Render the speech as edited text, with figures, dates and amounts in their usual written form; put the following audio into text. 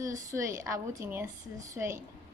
岁，阿布今年4岁。